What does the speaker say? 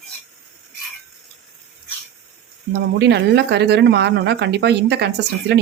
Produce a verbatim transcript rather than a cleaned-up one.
நம்ம முடி நல்லா கருகருன்னு மாறணும்னா கண்டிப்பாக இந்த கன்சிஸ்டன்சியில்.